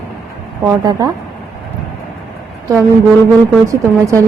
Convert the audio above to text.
পরোটাটা। তো আমি গোল গোল করেছি, তোমরা চাইলে।